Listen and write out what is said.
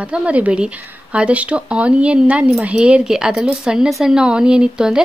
ಮಾತ್ರ ಮರಿಬೇಡಿ. ಆದಷ್ಟು ಆನಿಯನ್ನ ನಿಮ್ಮ ಹೇರ್ಗೆ, ಅದರಲ್ಲೂ ಸಣ್ಣ ಸಣ್ಣ ಆನಿಯನ್ ಇತ್ತು ಅಂದರೆ.